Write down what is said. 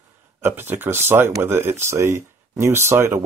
a particular site, whether it's a news site, a